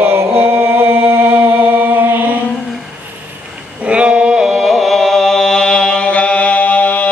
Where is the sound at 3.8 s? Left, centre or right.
Centre.